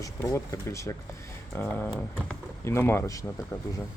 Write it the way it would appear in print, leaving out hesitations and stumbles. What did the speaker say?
Проводка більш як іномарочна така дуже.